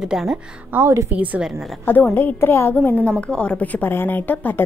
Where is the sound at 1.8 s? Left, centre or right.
Left.